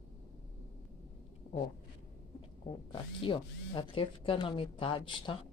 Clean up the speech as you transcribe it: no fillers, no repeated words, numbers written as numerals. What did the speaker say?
Ó, vou colocar aqui, ó, até ficar na metade, tá?